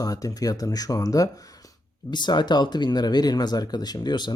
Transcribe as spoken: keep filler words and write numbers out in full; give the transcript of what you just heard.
Saatin fiyatını şu anda. Bir saate altı bin lira verilmez arkadaşım diyorsanız.